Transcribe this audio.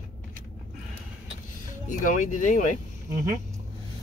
You gonna eat it anyway. Mm-hmm.